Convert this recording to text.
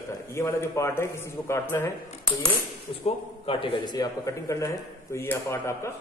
ये वाला जो पार्ट है, किसी चीज को काटना है तो ये उसको काटेगा। जैसे आपका कटिंग करना है तो ये पार्ट आपका।